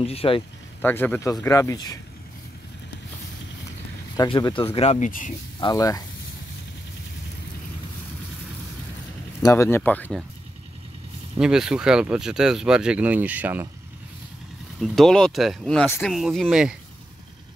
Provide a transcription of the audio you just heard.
Dzisiaj, tak żeby to zgrabić. Tak żeby to zgrabić, ale nawet nie pachnie. Niby suche, ale patrzcie, to jest bardziej gnój niż siano. Dolotę, u nas tym mówimy.